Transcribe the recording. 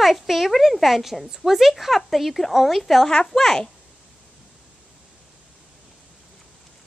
My favorite inventions was a cup that you could only fill halfway.